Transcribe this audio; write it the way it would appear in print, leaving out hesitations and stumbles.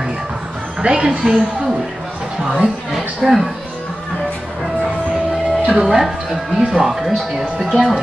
They contain food, supplies, and experiments. To the left of these lockers is the galley.